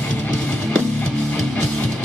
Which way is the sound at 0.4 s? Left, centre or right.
Centre.